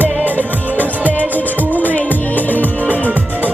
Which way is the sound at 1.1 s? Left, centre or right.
Left.